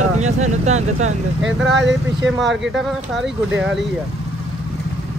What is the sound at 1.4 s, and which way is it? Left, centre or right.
Speech, right.